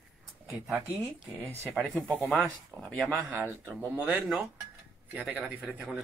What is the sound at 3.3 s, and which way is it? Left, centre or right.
Speech, right.